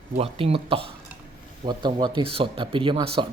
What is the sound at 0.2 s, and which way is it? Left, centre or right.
Speech, right.